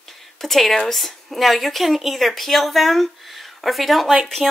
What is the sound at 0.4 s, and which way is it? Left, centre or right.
Speech, centre.